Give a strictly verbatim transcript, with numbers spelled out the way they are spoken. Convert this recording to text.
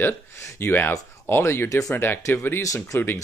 You have all of your different activities, including